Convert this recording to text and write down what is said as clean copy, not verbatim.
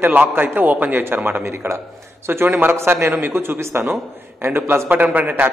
Lock అయితే open చేయొచ్చు అనమాట మీరు ఇక్కడ. సో చూడండి, మరొకసారి నేను మీకు చూపిస్తాను. And plus button పైన ట్యాప్.